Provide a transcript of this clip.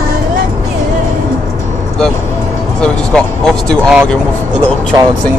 So we just got us two arguing with a little child singing.